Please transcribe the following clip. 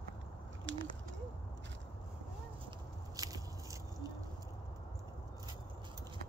Can you see? No.